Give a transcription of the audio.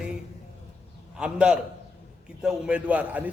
आमदारकीचा उमेदवार आणि.